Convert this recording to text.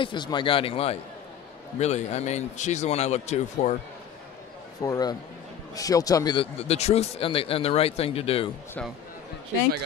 Is my guiding light, really. I mean, she's the one I look to for she'll tell me the truth and the right thing to do. So, Thank